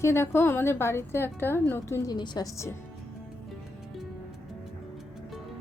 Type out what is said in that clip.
দেখো আমাদের বাড়িতে একটা নতুন জিনিস আসছে।